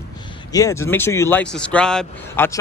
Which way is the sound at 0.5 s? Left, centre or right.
Centre.